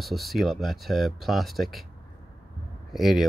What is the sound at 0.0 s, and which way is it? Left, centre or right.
Speech, centre.